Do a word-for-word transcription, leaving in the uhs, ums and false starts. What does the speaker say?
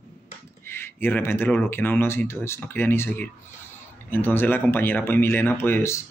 Y de repente lo bloquean a uno así, entonces no quería ni seguir. Entonces la compañera, pues Milena, pues.